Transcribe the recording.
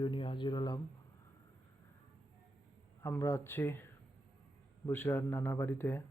নিয়ে হাজির হলাম। আমরা আছি বুশরার নানা বাড়িতে।